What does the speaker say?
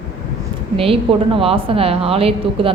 நெய் போட்டோன்னு வாசனை ஆளே தூக்குது.